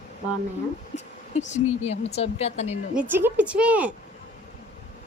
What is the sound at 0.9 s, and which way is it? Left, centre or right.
Speech, left.